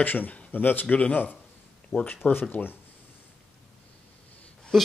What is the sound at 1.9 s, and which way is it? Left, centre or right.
Speech, left.